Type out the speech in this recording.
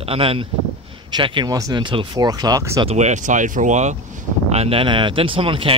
And then check-in wasn't until 4 o'clock, so I had to wait outside for a while. And then someone came.